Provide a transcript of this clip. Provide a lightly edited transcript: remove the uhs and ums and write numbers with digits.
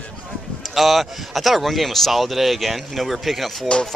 I thought our run game was solid today again. You know, we were picking up 4 or